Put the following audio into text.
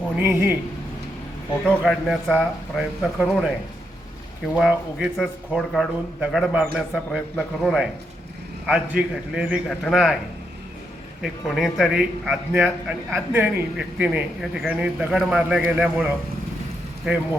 कोणीही फोटो काढण्याचा प्रयत्न करू नये किंवा उगीचच खोड काढून दगड मारण्याचा प्रयत्न करू नये. आज जी घडलेली घटना आहे, ते कोणीतरी अज्ञात आणि अज्ञानी व्यक्तीने या ठिकाणी दगड मारल्या गेल्यामुळं ते.